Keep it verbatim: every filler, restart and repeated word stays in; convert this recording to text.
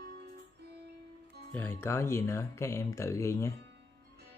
Rồi có gì nữa các em tự ghi nhé.